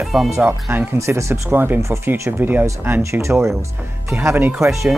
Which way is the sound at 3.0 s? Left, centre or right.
Right.